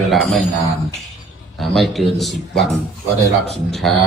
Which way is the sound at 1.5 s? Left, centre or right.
Centre.